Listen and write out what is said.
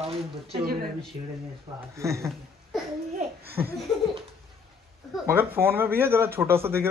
बच्चे वगैरह भी छेड़ेंगे इसको हाथ। मगर फोन में भैया जरा छोटा सा दिख।